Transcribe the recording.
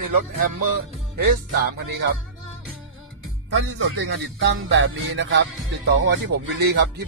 ในรถ Hummer H3 คันนี้ครับ ท่านที่สนใจงานติดตั้งแบบนี้นะครับ ติดต่อเข้ามาที่ผมวิลลี่ครับที่